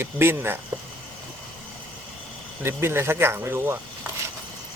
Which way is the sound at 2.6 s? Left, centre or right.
Right.